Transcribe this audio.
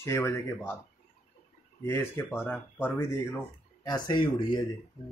6 बजे के बाद। ये इसके पर है, पर भी देख लो ऐसे ही उड़ी है जी।